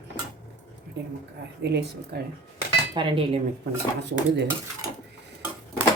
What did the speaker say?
அப்படி நம்ம இதிலே கரண்டியிலே மிக்ஸ் பண்ணிக்கலாம். சுடுது.